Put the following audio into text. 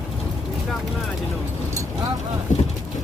Kita muna je lo. Ha?